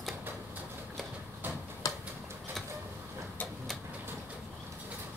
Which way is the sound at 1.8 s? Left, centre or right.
Left.